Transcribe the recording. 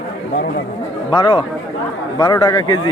12 টাকা। 12 টাকা কেজি।